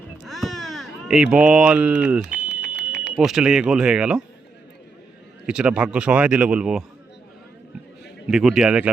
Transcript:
এই বল পোস্টে লেগে গোল হয়ে গেল। কিছুটা ভাগ্য সহায় দিল বলবো বিকুর ডিআরএল ক্লাব।